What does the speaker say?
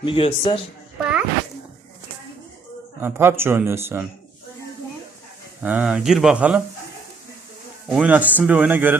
Bir göster. Bak. Ha, PUBG oynuyorsun. Ha, gir bakalım. Oyun açısın, bir oyuna görelim.